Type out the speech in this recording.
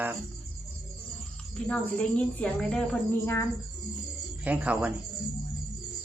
พี่น้องสิได้ยินเสียงในเด้อเพิ่นมีงาน แข้งเข่าวันนี้